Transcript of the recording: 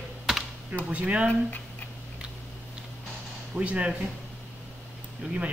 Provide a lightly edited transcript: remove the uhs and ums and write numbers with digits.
를 보시면 보이시나요? 이렇게 여기만.